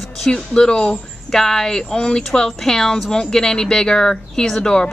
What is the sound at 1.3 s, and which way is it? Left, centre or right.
Speech, centre.